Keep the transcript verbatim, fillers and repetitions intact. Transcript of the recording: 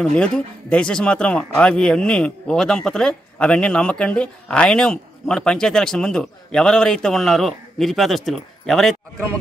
లేదు. దయచేసి మాత్రం అవి అన్నీ ఒక దంపతులే, అవన్నీ నమ్మకండి. ఆయనే మన పంచాయతీ ఎలక్షన్ ముందు ఎవరెవరైతే ఉన్నారో నిరుపేదస్తులు ఎవరైతే అక్రమ.